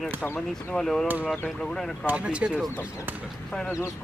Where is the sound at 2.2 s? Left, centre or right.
Centre.